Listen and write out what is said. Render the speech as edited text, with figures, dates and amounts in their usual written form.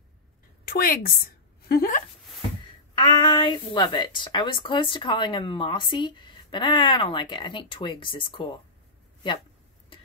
Twigs. I love it. I was close to calling him Mossy, but I don't like it. I think Twigs is cool. Yep.